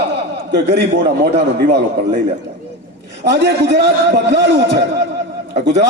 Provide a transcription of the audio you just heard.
કે ગરીબોના મોઢાનો નિવાલો પણ લઈ લેતા. આજે ગુજરાત બદલાણું છે. આ ગુજરાત.